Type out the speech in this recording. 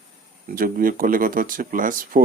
যোগ বিয়োগ করলে কত হচ্ছে? +4।